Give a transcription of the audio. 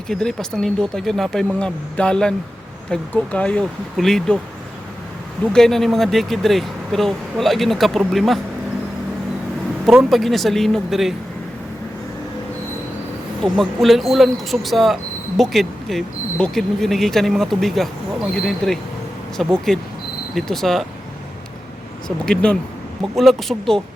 Diri pastang nindota gyud, napay mga dalan dagko kayo, pulido. Dugay na ni mga dike diri pero wala gyud nagka-problema. Prone pa gyud ni sa linog diri. Ug mag-ulan-ulan kusog sa bukid, kay bukid man gyud nagikan ni mga tubiga, wa man gyud ni diri sa bukid dito sa Bukidnon. Mag-ulan kusog to.